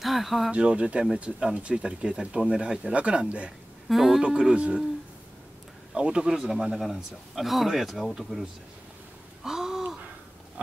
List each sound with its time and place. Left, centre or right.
0.0 s a man's voice: centre
0.5 s speech: right
3.9 s a man's voice: centre
5.9 s a man's voice: centre
9.4 s a sound: centre